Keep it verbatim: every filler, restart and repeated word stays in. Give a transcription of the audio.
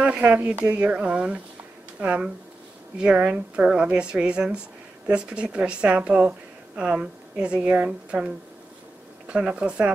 Not have you do your own um, urine for obvious reasons. This particular sample um, is a urine from clinical sample.